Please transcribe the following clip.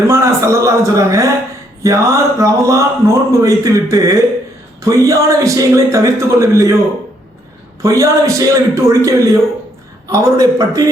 பெருமானார் ஸல்லல்லாஹு அலைஹி சொல்றாங்க, யார் ரமலான் நோன்பு வைத்துவிட்டு பொய்யான விஷயங்களை தவிர்த்து கொள்ளவில்லையோ, பொய்யான விஷயங்களை விட்டு ஒழிக்கவில்லையோ, அவருடைய பட்டினி.